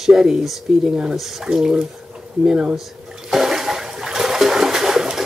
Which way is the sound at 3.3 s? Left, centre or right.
Centre.